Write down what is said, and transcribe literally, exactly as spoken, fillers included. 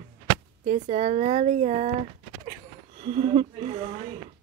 This Alalia.